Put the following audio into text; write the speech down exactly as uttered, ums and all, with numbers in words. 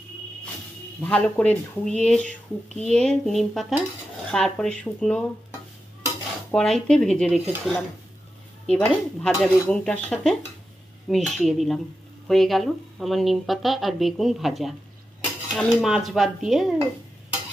ভালো করে ধুয়ে শুকিয়ে নিম পাতা তারপরে শুকনো কড়াইতে ভেজে রেখেছিলাম। এবারে ভাজা বেগুনটার সাথে মিশিয়ে দিলাম। হয়ে গেল আমার নিম পাতা আর বেগুন ভাজা। আমি মাছ বাদ দিয়ে।